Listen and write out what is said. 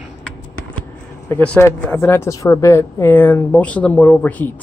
Like I said, I've been at this for a bit, and most of them would overheat.